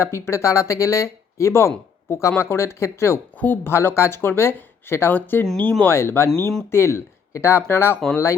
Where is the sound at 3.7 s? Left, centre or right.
Left.